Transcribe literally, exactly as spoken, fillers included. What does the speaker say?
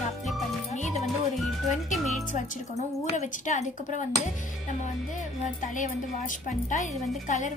Apply பண்ணி இதை வந்து ஒரு டுவெண்ட்டி மினிட்ஸ் வச்சுருக்கணும். ஊற வச்சுட்டு அதுக்கப்புறம் வந்து நம்ம வந்து தலையை வந்து வாஷ் பண்ணிட்டா இது வந்து கலர்.